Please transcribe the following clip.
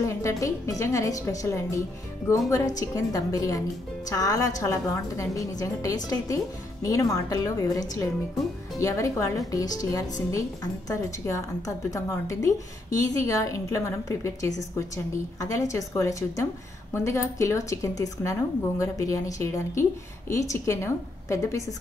ఏంటంటే నిజంగానే స్పెషల్ అండి, గోంగూర చికెన్ దమ్ బిర్యానీ చాలా చాలా బాగుంటుందండి. నిజంగా టేస్ట్ అయితే నేను మాటల్లో వివరించలేను మీకు. ఎవరికి వాళ్ళు టేస్ట్ చేయాల్సిందే, అంత రుచిగా అంత అద్భుతంగా ఉంటుంది. ఈజీగా ఇంట్లో మనం ప్రిపేర్ చేసేసుకోవచ్చండి. అది ఎలా చేసుకోవాలో చూద్దాం. ముందుగా కిలో చికెన్ తీసుకున్నాను గోంగూర బిర్యానీ చేయడానికి. ఈ చికెన్ పెద్ద పీసెస్.